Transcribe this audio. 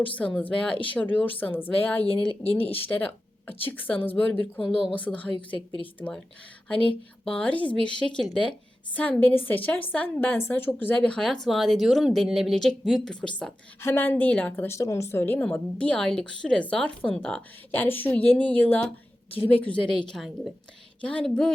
Veya iş arıyorsanız veya yeni yeni işlere açıksanız böyle bir konuda olması daha yüksek bir ihtimal. Hani bariz bir şekilde sen beni seçersen ben sana çok güzel bir hayat vaat ediyorum denilebilecek büyük bir fırsat. Hemen değil arkadaşlar, onu söyleyeyim ama bir aylık süre zarfında, yani şu yeni yıla girmek üzereyken gibi. Yani böyle.